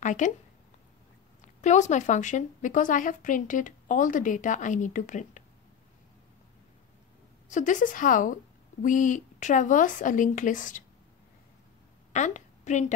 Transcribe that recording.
I can close my function because I have printed all the data I need to print. So this is how we traverse a linked list and print.